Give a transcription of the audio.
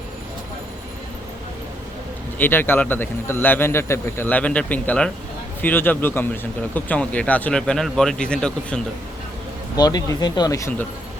এটার কালারটা দেখেন, এটা ল্যাভেন্ডার টাইপ, একটা lavender pink colour, ফিরোজা ব্লু কম্বিনেশন করা, খুব চমৎকার। এটা আঁচলের প্যানেল, বডির ডিজাইনটাও খুব সুন্দর, বডির ডিজাইনটা অনেক সুন্দর।